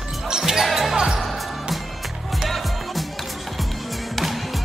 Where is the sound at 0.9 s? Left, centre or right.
Centre.